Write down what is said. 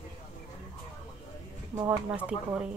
बहुत मस्ती खोरी।